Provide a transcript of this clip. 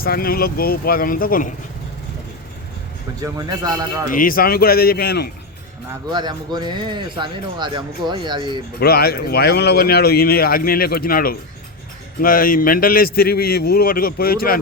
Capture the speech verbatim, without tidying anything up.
ధాన్యంలో గోవు పాదమంతా కొను. కొంచెం కొన్నే చాలా అంటున్నాడు. ఈ స్వామి కూడా అదే చెప్పాను. నాకు అది అమ్ముకొని స్వామి, నువ్వు అది అమ్ముకో అది. ఇప్పుడు ఆ- వాయువంలో కొన్నాడు, ఈయన ఆగ్నేయంలోకి వచ్చినాడు. ఇంకా ఈ మెంటల్ వేసి తిరిగి ఈ ఊరు పట్టుకు పోయి వచ్చిన.